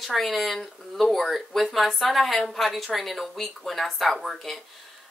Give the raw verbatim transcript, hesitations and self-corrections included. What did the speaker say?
Training, Lord. With my son, I had him potty training a week when I stopped working.